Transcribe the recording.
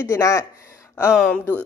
Did not do